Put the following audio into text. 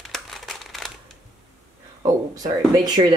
Oh, sorry. Make sure that